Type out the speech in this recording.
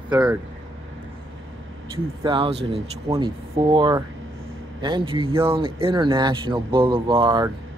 3rd, 2024, Andrew Young International Boulevard.